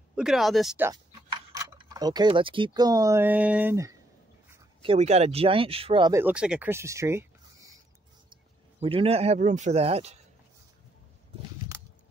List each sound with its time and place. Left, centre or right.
0.1 s speech: centre
4.8 s speech: right
8.7 s speech: right